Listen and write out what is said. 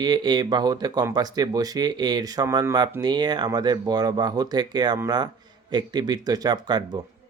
এই বাহুতে কম্পাসটি বসিয়ে এর সমান মাপ নিয়ে আমাদের বড় বাহু থেকে আমরা একটি বৃত্তচাপ কাটব।